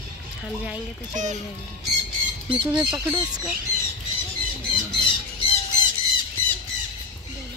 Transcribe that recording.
हम जाएंगे तो चले जाएंगे। निको मैं पकड़ो उसका।